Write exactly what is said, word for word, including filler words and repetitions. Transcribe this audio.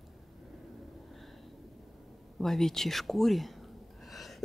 В овечьей шкуре.